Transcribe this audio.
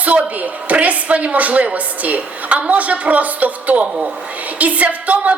Собі приспані можливості, а може, просто втому. І це втома.